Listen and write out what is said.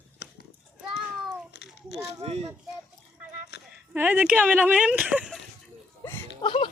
এই যে ক্যামেরাম্যান।